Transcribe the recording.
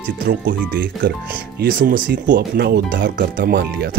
चित्रों को ही देखकर यीशु मसीह को अपना उद्धारकर्ता मान लिया था।